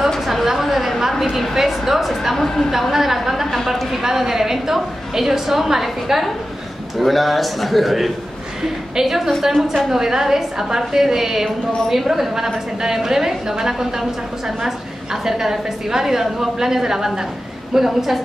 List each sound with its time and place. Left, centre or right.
0.3 s a woman's voice: centre
2.3 s a woman's voice: centre
2.7 s a woman's voice: centre
15.2 s a woman's voice: centre